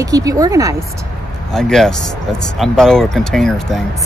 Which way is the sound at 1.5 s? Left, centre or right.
Centre.